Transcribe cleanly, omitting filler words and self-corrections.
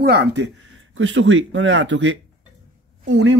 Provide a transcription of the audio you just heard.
Carburante. Questo qui non è altro che un